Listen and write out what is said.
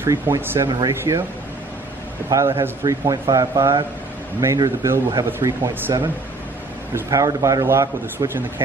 3.7 ratio. The Pilot has a 3.55. The remainder of the build will have a 3.7. There's a power divider lock with a switch in the